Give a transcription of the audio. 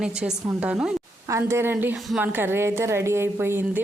చేసుకుంటాను. అంతేనండి, మన కర్రీ అయితే రెడీ అయిపోయింది.